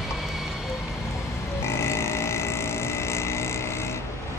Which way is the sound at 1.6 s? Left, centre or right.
Left.